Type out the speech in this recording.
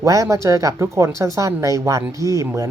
แวะมาเจอกับทุกคนสั้นๆ ในวันที่เหมือน